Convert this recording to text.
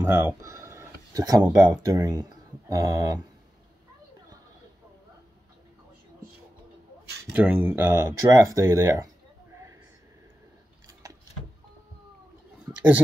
Somehow to come about during draft day there. Is